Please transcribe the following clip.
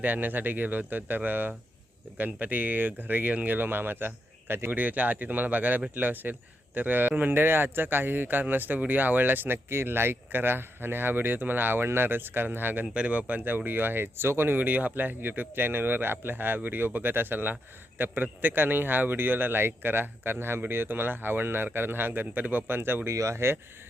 आणण्यासाठी गेलो होतो, तर गणपती घरी घेऊन गेलो मामाचा. कधी व्हिडिओच्या आधी तुम्हाला बघायला भेटलं असेल. तर मंडळी, आजचा काही कारणास्तव व्हिडिओ आवडल्यास नक्की लाईक करा आणि हा व्हिडिओ तुम्हाला आवडणारच, कारण हा गणपती बाप्पांचा व्हिडिओ आहे. जो कोणी व्हिडिओ आपल्या यूट्यूब चॅनलवर आपला हा व्हिडिओ बघत असेल ना, तर प्रत्येकाने ह्या व्हिडिओला लाईक करा, कारण हा व्हिडिओ तुम्हाला आवडणार, कारण हा गणपती बाप्पांचा व्हिडिओ आहे.